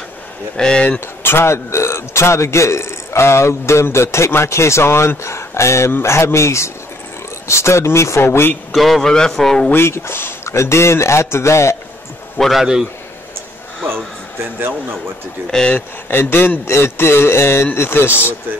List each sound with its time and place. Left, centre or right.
0.6 s a man's voice: centre
1.2 s a man's voice: left
8.7 s a man's voice: centre
9.0 s a man's voice: centre
9.8 s speech: left
10.5 s a man's voice: left
12.5 s a man's voice: centre
13.7 s a sound: centre
14.6 s speech: right
15.5 s a man's voice: centre
16.1 s a man's voice: left